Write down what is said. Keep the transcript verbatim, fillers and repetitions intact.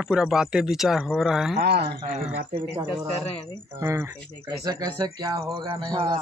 पूरा बातें विचार हो रहा है। हाँ, बातें विचार हो रहा है। कर रहे हैं अभी। हाँ। कैसे कैसे क्या होगा नहीं होगा।